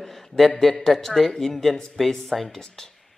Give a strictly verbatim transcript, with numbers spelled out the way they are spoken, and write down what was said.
That they touched a Indian space scientist.